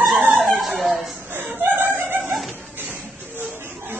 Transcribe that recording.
She is.